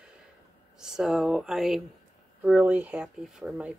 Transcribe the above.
So I'm really happy for my